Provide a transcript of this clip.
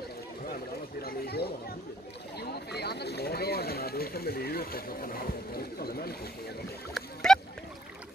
Men å andra sidan, det är då man har tid. Jo, för det är annars Vardagarna, då kommer vi ut och klockan 7:30 när människor står.